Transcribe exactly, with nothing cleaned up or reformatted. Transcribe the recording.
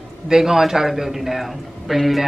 They're gonna try to build you down, bring you down.